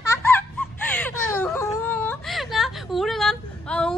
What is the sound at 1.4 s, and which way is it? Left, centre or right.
Whimper, centre.